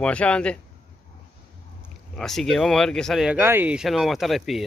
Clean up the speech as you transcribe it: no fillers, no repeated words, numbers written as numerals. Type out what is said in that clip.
Allá antes. Así que vamos a ver qué sale de acá y ya nos vamos a estar despidiendo.